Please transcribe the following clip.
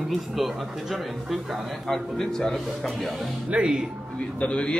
Un giusto atteggiamento il cane ha il potenziale per cambiare. Lei da dove viene?